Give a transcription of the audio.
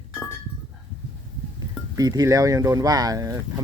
ปีที่แล้วยังโดนว่าทำ